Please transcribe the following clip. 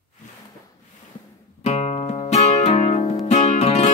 (no speech)